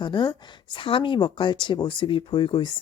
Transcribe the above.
3이 먹갈치 모습이 보이고 있습니다.